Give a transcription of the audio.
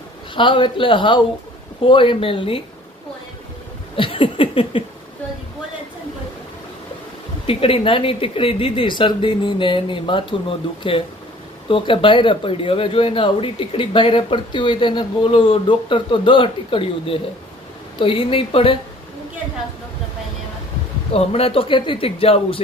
હાવ એટલે હાવ 100 ml ની ટીકડી, નાની ટીકડી દીધી શરદીની ને એની માથું નો દુખે તો કે ભાઈરે પડી. હવે જો એને આવડી ટીકડી ભાઈરે પડતી હોય તો એને બોલો ડોક્ટર તો 10 ટીકડીઓ દે, તો એ નહીં પડે. તો હમણાં તો કહેતી હતી કે જાવું છે.